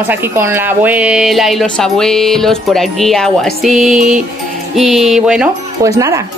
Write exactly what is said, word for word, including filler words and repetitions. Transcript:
Aquí con la abuela y los abuelos, por aquí hago así. Y bueno, pues nada.